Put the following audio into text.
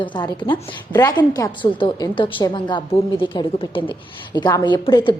తారీఖున డ్రాగన్ క్యాప్సూల్తో ఎంతో క్షేమంగా భూమి మీదకి అడుగుపెట్టింది. ఇక ఆమె ఎప్పుడైతే